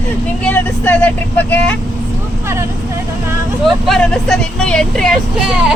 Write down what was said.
ನಿಮ್ಗೇನ್ ಅನಿಸ್ತಾ ಇದೆ ಟ್ರಿಪ್ ಬಗ್ಗೆ? ಸೂಪರ್ ಅನಿಸ್ತಾ ಇದೆ. ಸೂಪರ್ ಅನಿಸ್ತಾ ಇದೆ. ಇನ್ನು ಎಂಟ್ರಿ ಅಷ್ಟೇ.